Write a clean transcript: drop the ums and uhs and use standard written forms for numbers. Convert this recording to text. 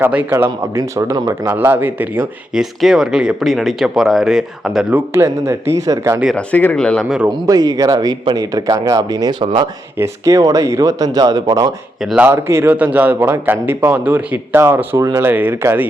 கதைக்களம் அப்படின்னு சொல்லிட்டு நம்மளுக்கு நல்லாவே தெரியும். எஸ்கே அவர்கள் எப்படி நடிக்க போகிறாரு, அந்த லுக்கில் இருந்து இந்த டீசருக்காண்டி ரசிகர்கள் எல்லாமே ரொம்ப ஈகராக வெயிட் பண்ணிட்டு இருக்காங்க அப்படின்னே சொல்லலாம். எஸ்கேவோட 25வது படம், எல்லாருக்கும் 25வது படம் கண்டிப்பாக வந்து ஒரு ஹிட்டாக ஒரு சூழ்நிலை இருக்காது.